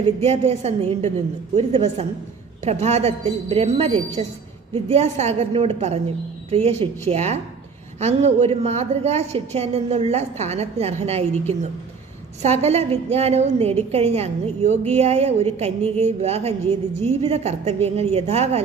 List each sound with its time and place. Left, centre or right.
0.3 s a woman's voice: right